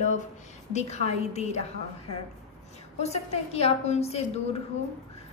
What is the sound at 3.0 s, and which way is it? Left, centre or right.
A woman's voice, left.